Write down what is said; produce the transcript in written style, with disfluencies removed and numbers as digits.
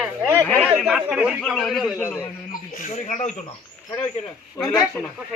মাঝখানে ডিল করলো, এনে ডিল করলো, এনে ডিল করলো। দড়ি খাটা হইতো না। খাটা হইতো না। লাগতো না।